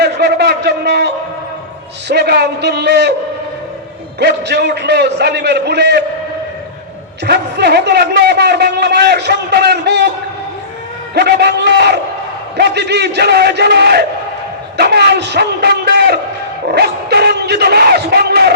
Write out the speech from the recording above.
করবার জন্য স্লোগান তুলল, গর্জে উঠল জালিমের বুলেট, ঝাঁঝরা হতে লাগলো আমার বাংলা মায়ের সন্তানের বুক। গোটা বাংলার প্রতিটি জেলায় জেলায় দামাল সন্তানদের রক্তরঞ্জিত লাশ বাংলার।